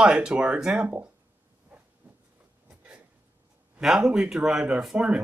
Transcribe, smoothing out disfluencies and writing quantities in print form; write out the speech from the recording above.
Apply it to our example. Now that we've derived our formula,